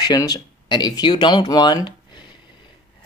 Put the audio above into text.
Options, and if you don't want